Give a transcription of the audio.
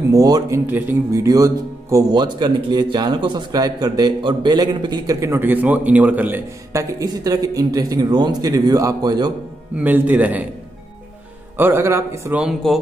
More interesting videos को watch करने के लिए चैनल को सब्सक्राइब कर दे और बेल आइकन पर क्लिक करके नोटिफिकेशन को इनेबल कर ले, ताकि इसी तरह के इंटरेस्टिंग रोम्स की रिव्यू आपको जो मिलती रहे। और अगर आप इस रोम को